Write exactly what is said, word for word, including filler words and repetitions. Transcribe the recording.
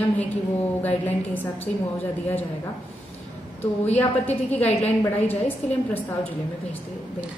है कि वो गाइडलाइन के हिसाब से ही मुआवजा दिया जाएगा। तो ये आपत्ति थी कि गाइडलाइन बढ़ाई जाए, इसके लिए हम प्रस्ताव जिले में भेजते भेज।